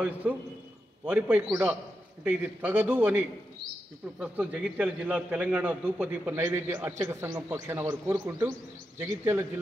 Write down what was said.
భావిస్తూ వారిపై కూడా అంటే ఇది తగదు అని ఇప్పుడు ప్రస్తుతం జగిత్యాల జిల్లా తెలంగాణ ధూపదీప నైవేద్య అర్చక సంఘం పక్షాన వారు కోరుకుంటూ జగిత్యాల జిల్లా.